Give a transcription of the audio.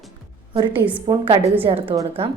1 teaspoon കടുക് ചേർത്ത് കൊടുക്കാം.